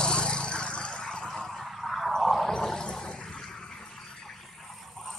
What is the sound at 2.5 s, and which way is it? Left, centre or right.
Toilet flush, centre.